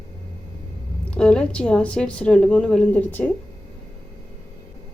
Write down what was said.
அதில் chia seeds 2-3 விழுந்துருச்சு.